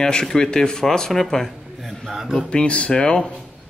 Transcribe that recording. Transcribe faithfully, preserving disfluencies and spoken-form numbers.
Acha que o E T é fácil, né, pai? É nada. No pincel.